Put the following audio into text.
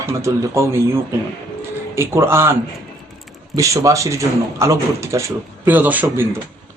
রাহমাতুল লিকাউমিন ইউকিনুন। এই কোরআন বিশ্ববাসীর জন্য আলোকবর্তিকা স্বরূপ। প্রিয় দর্শকবৃন্দ,